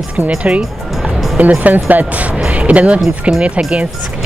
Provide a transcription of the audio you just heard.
Discriminatory in the sense that it does not discriminate against